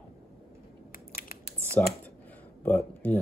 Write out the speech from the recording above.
It sucked. But,